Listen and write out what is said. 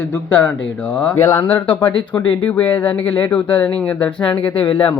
దుక్కుతాడంట ఈడు. వీళ్ళందరితో పట్టించుకుంటే ఇంటికి పోయేదానికి లేట్ అవుతుందని ఇంకా దర్శనానికి అయితే వెళ్ళాము.